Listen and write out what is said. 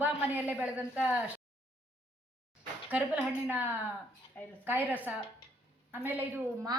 ಮನೆಯಲ್ಲೇ ಬೆಳೆದಂಥ ಕರ್ಬಲ ಹಣ್ಣಿನ ಕಾಯಿ ರಸ, ಆಮೇಲೆ ಇದು.